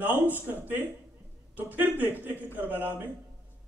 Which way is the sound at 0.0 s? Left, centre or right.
Right.